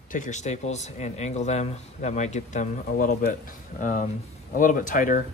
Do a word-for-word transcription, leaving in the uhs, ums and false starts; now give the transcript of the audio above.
Take your staples and angle them. That might get them a little bit, um, a little bit tighter.